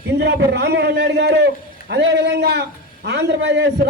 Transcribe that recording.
కింజరాపు రామ్మోహన్ నాయుడు గారు, అదేవిధంగా ఆంధ్రప్రదేశ్.